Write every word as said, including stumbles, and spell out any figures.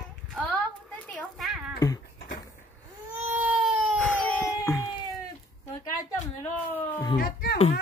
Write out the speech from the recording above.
Ờ, tới tiểu ta à. Rồi cái chậm rồi.